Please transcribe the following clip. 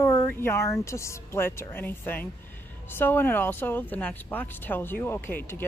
Yarn to split or anything. So, and it also, the next box tells you, okay, to get